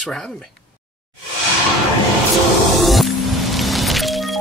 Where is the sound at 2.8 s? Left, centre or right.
Centre.